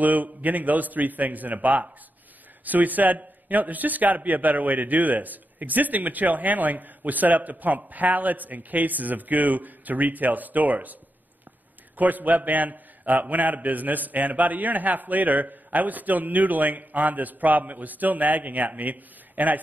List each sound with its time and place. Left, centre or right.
0.0 s a man's voice: right
12.0 s a man's voice: right